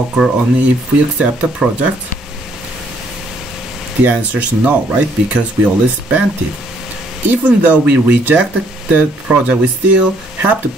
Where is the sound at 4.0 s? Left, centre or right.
Right.